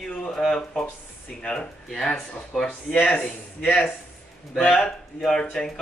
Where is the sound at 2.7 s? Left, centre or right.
Left.